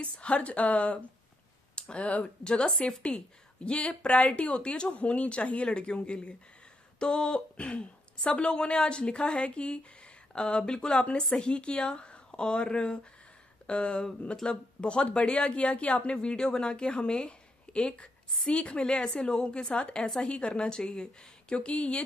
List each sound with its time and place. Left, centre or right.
0.0 s a woman's voice: left
1.8 s a sound: left
2.0 s a woman's voice: left
2.4 s a woman's voice: left
14.0 s a woman's voice: centre; by 16.0 s left
16.1 s a woman's voice: left